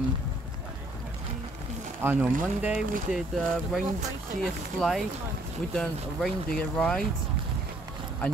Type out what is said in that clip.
And on Monday we did a reindeer sleigh. We done a reindeer ride. And